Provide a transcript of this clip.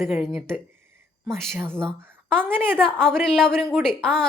കഴിഞ്ഞിട്ട് മാഷാ അല്ലാ. അങ്ങനെ ഇതാ അവരെല്ലാവരും കൂടി ആ